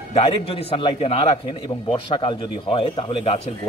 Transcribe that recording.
direct যদি সানলাইটে না রাখেন এবং বর্ষাকাল যদি হয় তাহলে গাছের